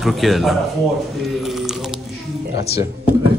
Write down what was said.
Crocchiella. Grazie.